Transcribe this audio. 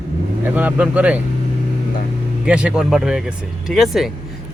এখন up down করে না, গ্যাসে কনভার্ট হয়ে গেছে, ঠিক আছে।